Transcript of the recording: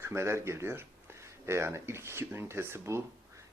Kümeler geliyor. Yani ilk iki ünitesi bu.